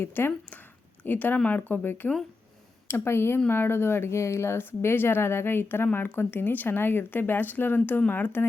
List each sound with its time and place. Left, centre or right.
0.0 s speech: left
2.8 s speech: left